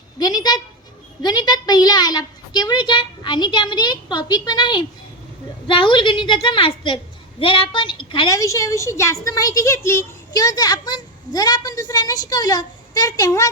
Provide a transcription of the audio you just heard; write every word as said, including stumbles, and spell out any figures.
गणितात गणितात पहिला आला. केवढे छान! आणि त्यामध्ये एक टॉपिक पण आहे, राहुल गणिताचा मास्तर. जर आपण एखाद्या विषयाविषयी जास्त माहिती घेतली किंवा जर आपण जर आपण दुसऱ्यांना शिकवलं तर तेव्हा.